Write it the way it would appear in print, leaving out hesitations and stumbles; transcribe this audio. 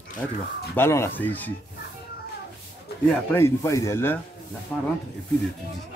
Là, tu vois, ballon là, c'est ici. Et après, une fois il est là, l'enfant rentre et puis il étudie.